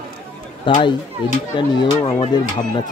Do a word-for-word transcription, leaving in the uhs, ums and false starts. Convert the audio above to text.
তাই এদিকটা নিয়েও আমাদের ভাবনা।